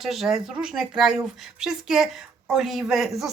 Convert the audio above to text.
Że z różnych krajów wszystkie oliwy.